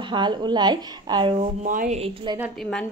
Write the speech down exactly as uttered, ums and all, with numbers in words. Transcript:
ভাল ওলায়। আৰু মই এইটো লাইনত ইমান।